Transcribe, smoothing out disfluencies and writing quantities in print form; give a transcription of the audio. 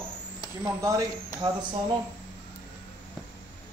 كيما مداري هذا الصالون.